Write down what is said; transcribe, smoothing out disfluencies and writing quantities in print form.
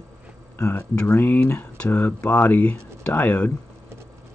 drain to body diode.